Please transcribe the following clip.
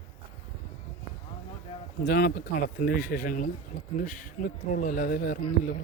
ഇതാണ് ഇപ്പോൾ കളത്തിന്റെ വിശേഷങ്ങൾ. കളത്തിന്റെ വിശേഷങ്ങൾ ഇത്രേ ഉള്ളൂ, അല്ലാതെ വേറെ ഒന്നുമില്ല.